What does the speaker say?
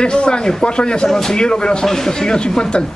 3 años, 4 años se ha conseguido lo que no se ha conseguido en 50 años.